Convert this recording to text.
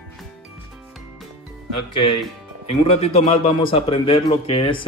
Ok, en un ratito más vamos a prender lo que es